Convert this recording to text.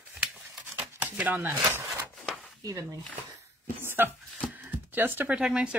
To get on that evenly. So just to protect my